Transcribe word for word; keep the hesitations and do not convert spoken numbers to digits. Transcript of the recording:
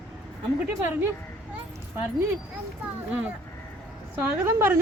അമ്മുക്കുട്ടി പറഞ്ഞേ പറഞ്ഞേ, ആ, സ്വാഗതം പറഞ്ഞു.